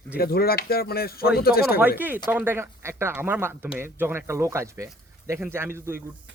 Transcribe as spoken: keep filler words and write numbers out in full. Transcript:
এটা ধরে রাখতে মানে সর্বোচ্চ ওই তখন হয় চেষ্টা করে। কি, তখন দেখেন একটা আমার মাধ্যমে যখন একটা লোক আসবে, দেখেন যে আমি যদি ওই।